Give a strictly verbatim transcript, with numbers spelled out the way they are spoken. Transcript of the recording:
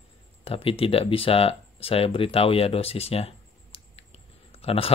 Tapi tidak bisa saya beritahu ya dosisnya. Karena